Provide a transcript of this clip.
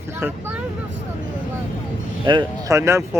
Ya bağırma sanıyorlar. Evet, senden.